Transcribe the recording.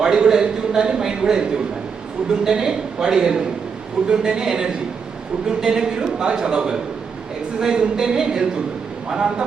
Body కూడా healthy ఉండాలి, mind కూడా హెల్తీ ఉండాలి. ఫుడ్ ఉంటేనే body healthy, food ఉంటేనే ఎనర్జీ, ఫుడ్ ఉంటేనే మీరు బాగా చదవగలరు, ఎక్సర్సైజ్ ఉంటేనే హెల్త్ ఉంటుంది. మన అంతా.